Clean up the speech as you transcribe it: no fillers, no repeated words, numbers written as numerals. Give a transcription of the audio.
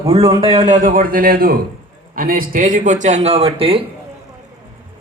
గుళ్ళు ఉంటాయో లేదో కూడా తెలియదు అనే స్టేజ్కి వచ్చాం కాబట్టి.